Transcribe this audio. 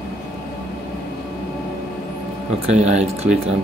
Okay, I click on